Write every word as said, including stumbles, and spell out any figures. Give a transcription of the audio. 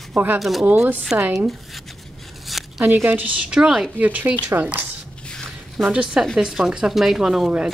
or have them all the same. And you're going to stripe your tree trunks. And I'll just set this one because I've made one already.